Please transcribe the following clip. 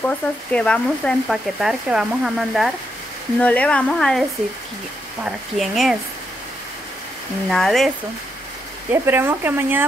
Cosas que vamos a empaquetar, que vamos a mandar, no le vamos a decir para quién es. Nada de eso. Y esperemos que mañana.